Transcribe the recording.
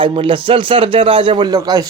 म्हणलं चल सरजा राजा म्हणलं काय.